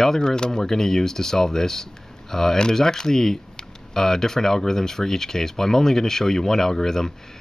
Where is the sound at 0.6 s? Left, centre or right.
Centre.